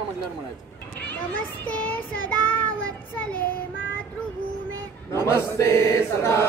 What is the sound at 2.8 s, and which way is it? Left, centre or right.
Speech, left.